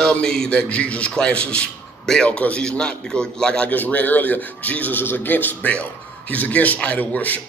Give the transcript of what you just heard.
Tell me that Jesus Christ is Baal, because he's not, because like I just read earlier, Jesus is against Baal. He's against idol worship.